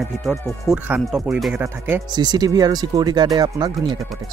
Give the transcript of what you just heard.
ভিতৰত বহুত শান্ত পৰিৱেশ এটা থাকে। CCTV আৰু চিকিউৰিটি গাৰ্ডে আপোনাক ধুনীয়াকৈ প্ৰটেকশ্যন।